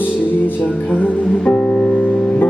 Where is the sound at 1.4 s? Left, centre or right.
Left.